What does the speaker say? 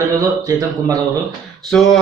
ಇರೋದು ಚೇತನ್ ಕುಮಾರ್ ಅವರು. ಸೊ.